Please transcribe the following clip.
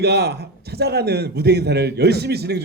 찾아가는 무대 인사를 열심히 진행.